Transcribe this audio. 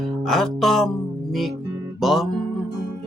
Atomic Bomb.